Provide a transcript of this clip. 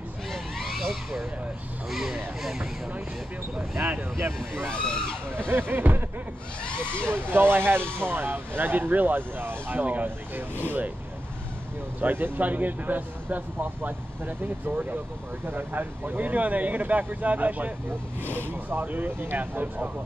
See them elsewhere, but Oh yeah. That's definitely bad. It's all I had at the time, and I didn't realize it until too late. So I did try to get it the best as possible, but I think it's because I've had it. What are you doing there? You gonna backwards dive that shit? He has.